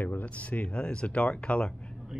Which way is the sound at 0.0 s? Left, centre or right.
Left.